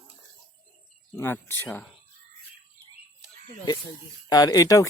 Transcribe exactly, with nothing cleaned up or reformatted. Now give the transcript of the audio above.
আচ্ছা, আর এটাও।